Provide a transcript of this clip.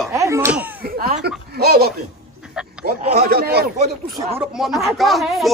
É irmão, tá? Ô, Lopinho, quando tu arranjar tuas coisas, tu segura pro modo não ficar.